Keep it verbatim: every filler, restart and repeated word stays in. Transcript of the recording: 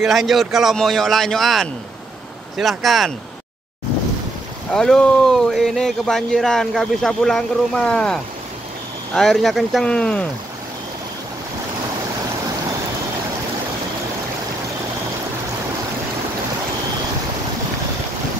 Lanjut kalau mau nyok lanyoan, silahkan. Halo, ini kebanjiran, gak bisa pulang ke rumah. Airnya kenceng.